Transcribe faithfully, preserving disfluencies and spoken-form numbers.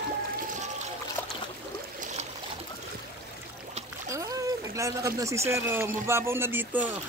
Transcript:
Ay, naglalakad na si Sir. Oh. Mababaw na dito.